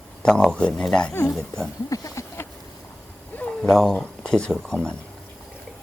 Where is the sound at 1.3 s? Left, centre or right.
Centre.